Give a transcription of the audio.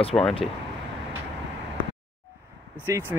Warranty. The seats in